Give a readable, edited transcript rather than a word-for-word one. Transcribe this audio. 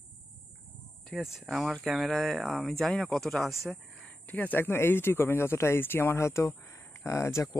ঠিক আছে, আমার ক্যামেরায় আমি জানি না কতটা আসছে, ঠিক আছে, একদম এইচডি করবেন যতটা এইচডি। আমার হয়তো যা।